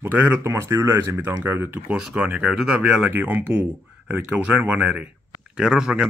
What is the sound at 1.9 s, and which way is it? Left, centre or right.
Speech, centre.